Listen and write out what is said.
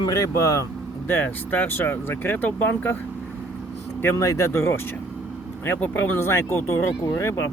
Риба де старша, закрита в банках, тим вона йде дорожче. Я попробую, не знаю, якого того року риба.